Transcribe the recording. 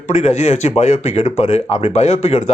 எப்படி ரஜினியை வச்சு பயோபிக் எடுப்பார்? அப்படி பயோபிக் எடுத்தால்